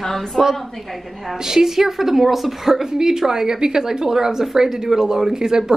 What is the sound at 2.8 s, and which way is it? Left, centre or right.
A woman's voice, right.